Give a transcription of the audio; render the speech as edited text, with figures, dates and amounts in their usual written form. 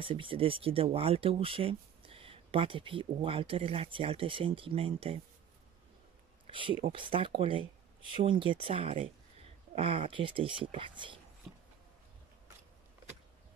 Să vi se deschidă o altă ușă, poate fi o altă relație, alte sentimente și obstacole și o înghețare a acestei situații.